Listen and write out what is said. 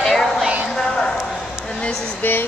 Airplane. And this is big.